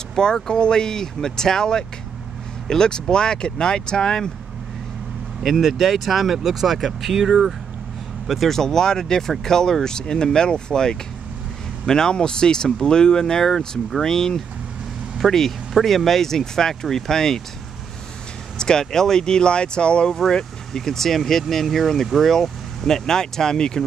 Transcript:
Sparkly metallic. It looks black at nighttime. In the daytime it looks like a pewter, but there's a lot of different colors in the metal flake. I mean, I almost see some blue in there and some green. Pretty amazing factory paint. It's got LED lights all over it. You can see them hidden in here in the grill. And at nighttime you can